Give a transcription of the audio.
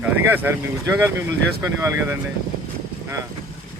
అది కాదు సార్, మీ ఉద్యోగాలు మిమ్మల్ని చేసుకొని ఇవ్వాలి కదండి.